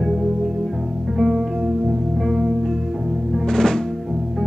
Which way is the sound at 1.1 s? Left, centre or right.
Centre.